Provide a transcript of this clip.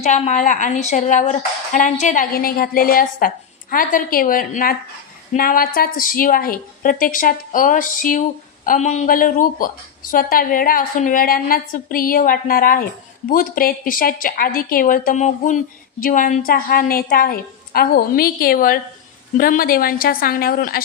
माळा आणि शरीरावर हाडांचे दागिने घातलेले असतात. हा तर केवळ नावाचाच शिव आहे. प्रत्यक्षात अशिव अमंगलरूप स्वतः वेडा असून वेड्यांनाच प्रिय वाटणारा आहे. भूत, प्रेत, पिशाच आदी केवळ तमोगुण जीवांचा हा नेता आहे. अहो, मी केवळ ब्रह्मदेवांच्या सांगण्यावरून.